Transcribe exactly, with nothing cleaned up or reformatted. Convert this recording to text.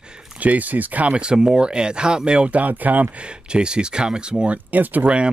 J C's Comics and More at hotmail dot com, J C's Comics and More on Instagram.